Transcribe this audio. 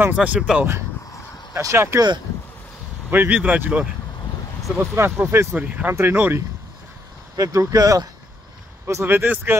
Nu se așteptau. Așa că vă invit, dragilor, să vă sunați profesorii, antrenorii, pentru că o să vedeți că